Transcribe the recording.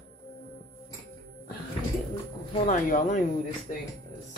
Hold on, y'all. Let me move this thing.